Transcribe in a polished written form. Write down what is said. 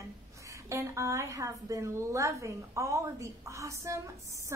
And I have been loving all of the awesome